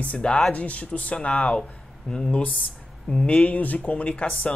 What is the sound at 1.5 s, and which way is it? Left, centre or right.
Speech, centre.